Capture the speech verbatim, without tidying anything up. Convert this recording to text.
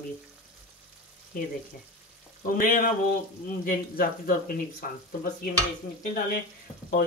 ये देखें, वो मुझे ना वो मुझे ज़ाती तौर पे नहीं पसंद, तो बस ये मैंने इसमें इतने डाले और।